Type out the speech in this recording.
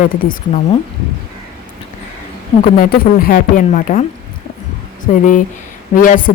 అయితే తీసుకున్నాము. ముకుంద అయితే ఫుల్ హ్యాపీ అనమాట. సో ఇది విఆర్సి.